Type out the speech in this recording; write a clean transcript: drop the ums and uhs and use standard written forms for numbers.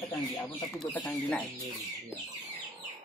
Tekang di Ambon, tapi go tekang di Nae. Iya.